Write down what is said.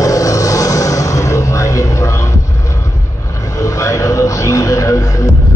It will fight in France. It will fight on the seas and oceans.